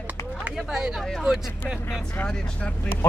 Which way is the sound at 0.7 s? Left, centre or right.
Centre.